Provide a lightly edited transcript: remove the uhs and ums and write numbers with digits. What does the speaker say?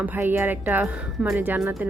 ভাইয়ার একটা মানে জান্নাতের।